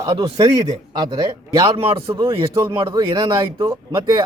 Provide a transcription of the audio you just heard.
ಅದು ಸರಿ ಇದೆ. ಆದರೆ ಯಾರು ಮಾಡಿಸೋದು, ಎಷ್ಟೊಂದು ಮಾಡಿದ್ರು, ಏನೇನಾಯಿತು, ಮತ್ತೆ.